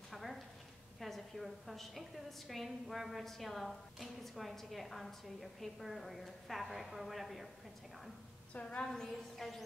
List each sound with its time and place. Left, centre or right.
0.1 s a sound: centre
0.9 s a woman's voice: centre
8.5 s a woman's voice: left
8.9 s a woman's voice: centre